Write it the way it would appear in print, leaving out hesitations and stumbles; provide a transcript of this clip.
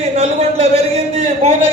నల్గొండలో పెరిగింది, భువనగిరి.